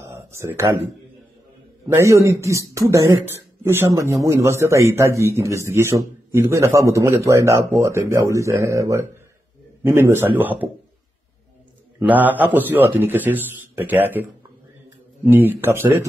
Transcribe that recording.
Serikali, na hiyo ni it is too direct. Hiyo shamba ni ya Moi University, hata haihitaji investigation. Ilikuwa inafaa mtu mmoja tu aenda hapo atembea aulize, "Mimi nimesaliwa hapo." Na hapo sio ati ni cases peke yake, ni Kapseret.